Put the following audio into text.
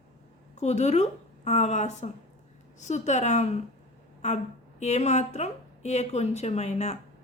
కుదురు ఆవాసం. సుతరాం ఏమాత్రం, ఏ కొంచెమైనా.